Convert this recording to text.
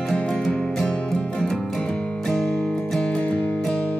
(no speech)